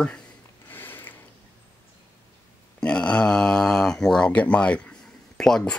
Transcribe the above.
Where I'll get my plug.